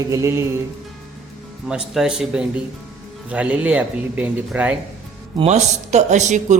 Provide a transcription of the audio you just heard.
गेलेली आहे. मस्त अशी भेंडी झालेली आहे आपली भेंडी फ्राय. मस्त अशी.